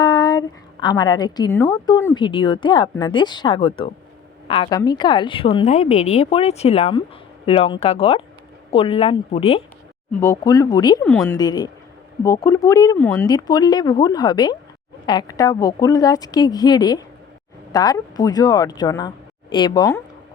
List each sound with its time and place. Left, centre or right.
0.0 s a woman's voice: centre
10.2 s a woman's voice: centre